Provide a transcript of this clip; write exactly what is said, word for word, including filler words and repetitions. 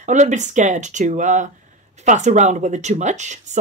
I'm a little bit scared to uh, fuss around with it too much. So.